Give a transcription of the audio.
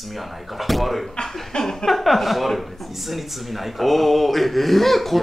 罪はないから。悪いわ。悪いわ、別に。椅子に罪ないから。おお、こ